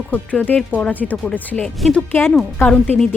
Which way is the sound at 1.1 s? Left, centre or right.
Centre.